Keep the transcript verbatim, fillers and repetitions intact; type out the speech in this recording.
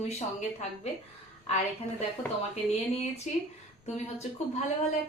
তুমি সঙ্গে থাকবে। আর এখানে দেখো তোমাকে নিয়ে নিয়েছি, তুমি হচ্ছে খুব ভালো ভালো।